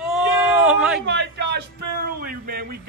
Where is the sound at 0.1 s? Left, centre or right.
Centre.